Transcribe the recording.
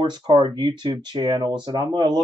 Card YouTube channels, and I'm going to look.